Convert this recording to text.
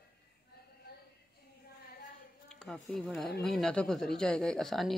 काफ़ी बड़ा है, महीना तो गुजर ही जाएगा आसानी।